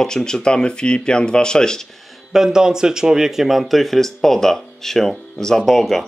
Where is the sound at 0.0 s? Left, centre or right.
Centre.